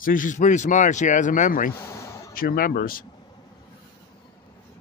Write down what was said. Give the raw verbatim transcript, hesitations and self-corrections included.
See, she's pretty smart. She has a memory. She remembers.